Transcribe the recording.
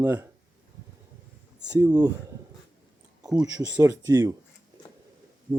На цілу кучу сортів. Ну,